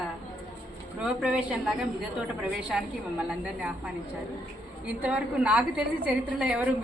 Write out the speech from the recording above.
గృహప్రవేశం లాగా మిద్దె తోట ప్రవేశానికి మమ్మల్ని అందరినీ ఆహ్వానించారు. ఇంతవరకు నాకు తెలిసి చరిత్రలో ఎవరు.